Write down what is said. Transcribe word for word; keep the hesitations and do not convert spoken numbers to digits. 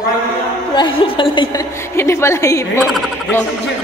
Rhino pala yan. Hindi pala hippo. Oh.